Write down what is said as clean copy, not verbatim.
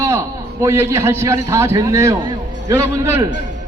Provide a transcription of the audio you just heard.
뭐 얘기할 시간이 다 됐네요. 여러분들.